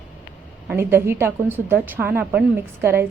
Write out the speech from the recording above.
आणि दही टाकूनसुद्धा छान आपण मिक्स करायचं.